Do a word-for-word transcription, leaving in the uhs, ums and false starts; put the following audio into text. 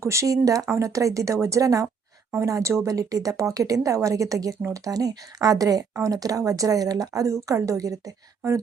ಖುಷಿಯಿಂದ ಅವನ ಹತ್ರ ಇದ್ದಿದ್ದ ವಜ್ರನ ಅವನ ಜೋಬಲ್ಲಿಟ್ಟಿದ್ದ ಪಾಕೆಟಿಂದ ಹೊರಗೆ ತೆಗಿಯಕ್ಕೆ ನೋಡ್ತಾನೆ. ಆದರೆ ಅವನ ಹತ್ರ ವಜ್ರ ಇರಲ್ಲ, ಅದು ಕಳೆದೋಗಿರುತ್ತೆ. ಅವನು.